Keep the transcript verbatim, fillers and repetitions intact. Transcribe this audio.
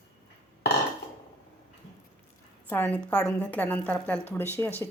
चाळणीत काढून घेतल्यानंतर आपल्याला थोडीशी अशी.